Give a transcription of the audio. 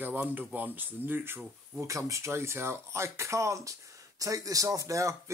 Go under once, the neutral will come straight out. I can't take this off now.